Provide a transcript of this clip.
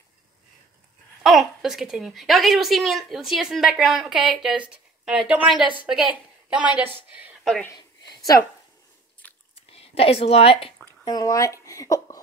Oh, let's continue. Y'all guys will see me, you'll see us in the background, okay? Just don't mind us, okay? Don't mind us. Okay, so that is a lot and a lot. Oh.